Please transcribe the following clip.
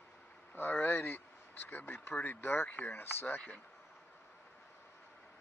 Alrighty, it's gonna be pretty dark here in a second.